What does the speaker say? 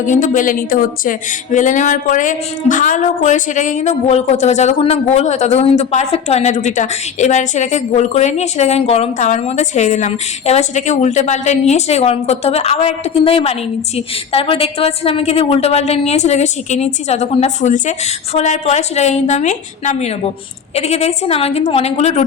কিন্তু বেলে নিতে হচ্ছে। বেলে নেওয়ার পরে ভালো করে সেটাকে কিন্তু গোল করতে হবে। যতক্ষণ না গোল হয় ততক্ষণ কিন্তু পারফেক্ট হয় না রুটিটা। এবার সেটাকে গোল করে নিয়ে সেটাকে আমি গরম তাওয়ার মধ্যে ছেড়ে দিলাম। এবার সেটাকে উল্টে পাল্টে নিয়ে সেটাকে গরম করতে হবে। আবার একটা কিন্তু আমি বানিয়ে নিচ্ছি। তারপর দেখতে পাচ্ছেন আমি কিন্তু উল্টে পাল্টে নিয়ে সেটাকে সেঁকে নিচ্ছি যতক্ষণ না ফুলছে। ফোলার পরে সেটাকে কিন্তু আমি নামিয়ে নেবো। এদিকে দেখছেন আমার কিন্তু অনেকগুলো রুটি।